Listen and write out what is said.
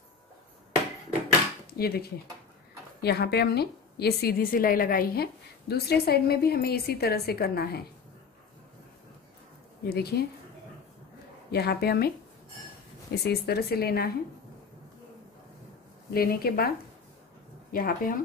ये देखिए, यहाँ पे हमने ये सीधी सिलाई लगाई है। दूसरे साइड में भी हमें इसी तरह से करना है। ये देखिए, यहाँ पे हमें इसे इस तरह से लेना है। लेने के बाद यहाँ पे हम